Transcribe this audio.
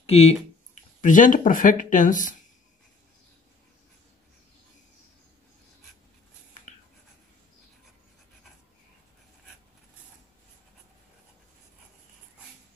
कि present perfect tense.